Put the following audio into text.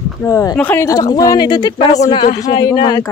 Moikhan etu thik par kurina ahai na.